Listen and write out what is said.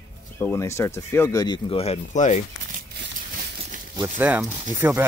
But when they start to feel good, you can go ahead and play with them. You feel bad.